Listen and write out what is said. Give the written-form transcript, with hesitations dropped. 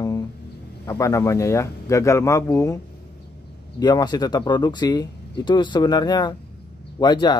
Apa namanya ya, gagal mabung, dia masih tetap produksi, itu sebenarnya wajar.